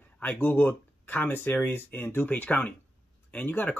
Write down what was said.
I Googled commissaries in DuPage County, and you got to